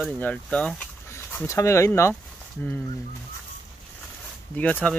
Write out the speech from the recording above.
얇다. 참외가 있나? 네가 참외.